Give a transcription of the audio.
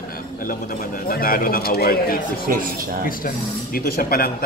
Alam mo naman na nanalo ng award dito si Christian. Christian. Dito siya palang.